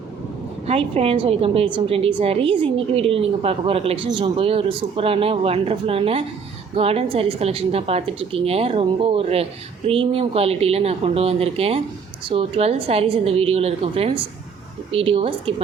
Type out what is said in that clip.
Hi friends, welcome to HM Trendy Sarees. இன்றைக்கி வீடியோவில் நீங்கள் பார்க்க போகிற கலெக்ஷன்ஸ் ரொம்பவே ஒரு சூப்பரான வண்டர்ஃபுல்லான கார்டன் சாரீஸ் கலெக்ஷன் தான் பார்த்துட்ருக்கீங்க. ரொம்ப ஒரு ப்ரீமியம் குவாலிட்டியில் நான் கொண்டு வந்திருக்கேன். ஸோ 12 சாரீஸ் இந்த வீடியோவில் இருக்கும் ஃப்ரெண்ட்ஸ். வீடியோவை ஸ்கிப்.